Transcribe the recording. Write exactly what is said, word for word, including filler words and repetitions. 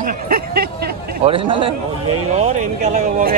Original है। यही और इनके अलग हो गया।